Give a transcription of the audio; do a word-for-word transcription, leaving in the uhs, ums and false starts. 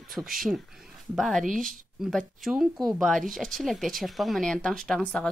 छुक्शिन। बारिश बच्चों को बारिश अच्छी लगती है। छेरपंग मने अंतंग स्टांग।